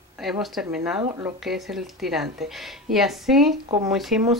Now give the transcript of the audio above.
Hemos terminado lo que es el tirante. Y así como hicimos